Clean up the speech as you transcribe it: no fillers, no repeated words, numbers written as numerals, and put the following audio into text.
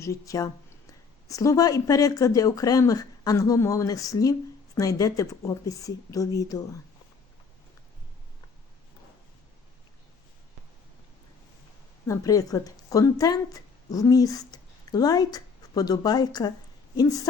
Життя. Слова і переклади окремих англомовних слів знайдете в описі до відео. Наприклад, content – вміст, like – вподобайка,